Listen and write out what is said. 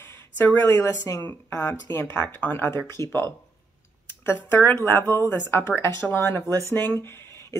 So really listening to the impact on other people. The third level, this upper echelon of listening, is